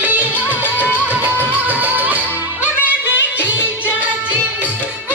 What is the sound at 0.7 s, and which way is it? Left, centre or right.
Music, left.